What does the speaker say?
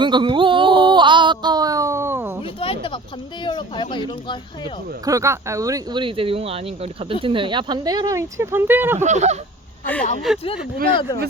그러니까 오, 아, 아까워요. 우리도 할 때 막 반대열로 밟아 이런 거 해요. 그럴까? 아, 우리 이제 용어 아닌가? 우리 같은 팀 야, 반대해라, 이치 반대해라. 아니, 아무 뒤에도 못 알아들어.